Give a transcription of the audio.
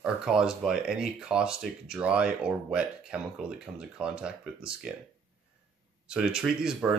Are caused by any caustic, dry, or wet chemical that comes in contact with the skin. So to treat these burns,